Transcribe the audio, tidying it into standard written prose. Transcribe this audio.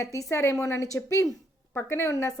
తీశారేమోనని చెప్పి పక్కనే ఉన్న.